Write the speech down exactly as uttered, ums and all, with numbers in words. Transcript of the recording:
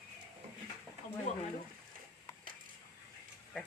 เอาบวกมาดู